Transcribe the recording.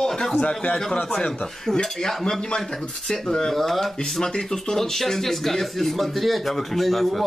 За 5%. Мы обнимали так вот, если смотреть в ту сторону, Он сейчас тебе скажет. Если смотреть Я выключу, да, на него.